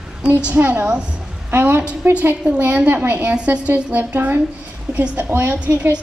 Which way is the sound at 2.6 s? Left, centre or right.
Right.